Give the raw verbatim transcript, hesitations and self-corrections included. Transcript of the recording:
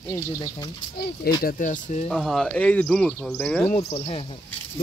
এই যে দেখেন, এইটাতে আছে। আহা, এই যে ডুমুর ফল, তাই না? ডুমুর ফল, হ্যাঁ হ্যাঁ।